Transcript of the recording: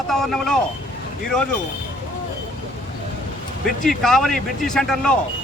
వాతావరణంలో ఈరోజు కావలి బ్రిడ్జి సెంటర్లో.